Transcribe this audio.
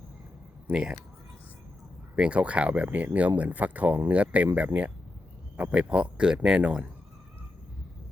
นี่ฮะ เป็นขาวๆแบบนี้ เนื้อเหมือนฟักทอง เนื้อเต็มแบบนี้ เอาไปเพาะเกิดแน่นอน